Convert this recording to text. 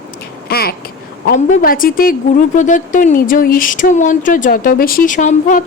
১. অম্বুবাচীতে গুরু প্রদত্ত নিজ ইষ্ট মন্ত্র যত বেশি সম্ভব।